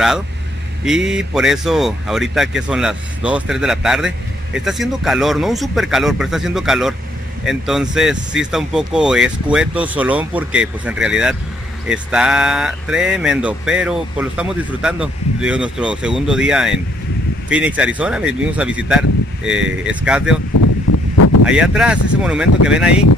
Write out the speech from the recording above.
Y por eso ahorita que son las 2, 3 de la tarde, está haciendo calor, no un super calor, pero está haciendo calor. Entonces sí está un poco escueto, solón, porque pues en realidad está tremendo, pero pues lo estamos disfrutando. De nuestro segundo día en Phoenix, Arizona, venimos a visitar Scottsdale. Allá atrás, ese monumento que ven ahí,